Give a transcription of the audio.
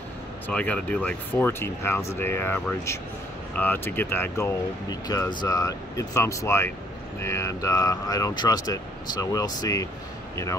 So I got to do like 14 pounds a day average to get that goal, because it thumps light and I don't trust it. So we'll see. You know,